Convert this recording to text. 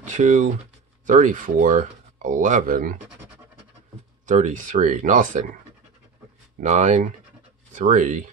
2, 34, 11, 33. Nothing. 9, 3.